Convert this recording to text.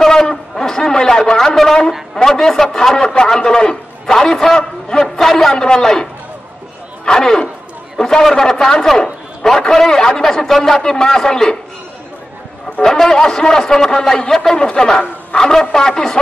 आन्दोलन, मुस्लिम महिलाहरूको आन्दोलन, मधेस र थारूहरूको आन्दोलन जारी छ। यो जारी आन्दोलनलाई हामी उजागर गर्न चाहन्छौँ। भर्खरै आदिवासी जनजाति महासंघले झन्डै 80वटा संगठनलाई एकै मुष्टमा हाम्रो पार्टी।